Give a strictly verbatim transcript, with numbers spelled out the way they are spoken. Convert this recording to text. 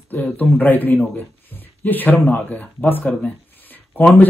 तुम dry clean हो गए। ये शर्मनाक है, बस कर दें। कौन।